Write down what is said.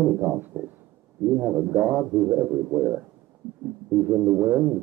Pentecostals. You have a God who's everywhere. He's in the wind.